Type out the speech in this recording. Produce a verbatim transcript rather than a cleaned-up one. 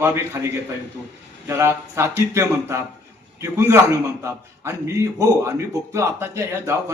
बी खाली घेता येतो. त्याला सातत्य म्हणतात, टिकून राहणं म्हणतात. आणि मी हो आम्ही बघतो आताच्या या दवाखान्यात.